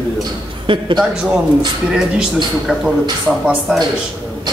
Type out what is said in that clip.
Также он с периодичностью, которую ты сам поставишь,